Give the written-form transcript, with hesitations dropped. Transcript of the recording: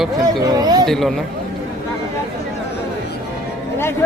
কিন্তু দিল না।